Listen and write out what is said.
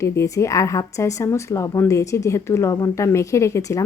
দিয়েছি আর হাফ চা চামচ লবণ দিয়েছি, যেহেতু লবণটা মেখে রেখেছিলাম।